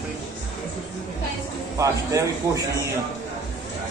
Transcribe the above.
Pastel e coxinha.